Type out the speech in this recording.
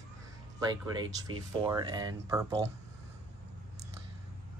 Lakewood HV4 in purple.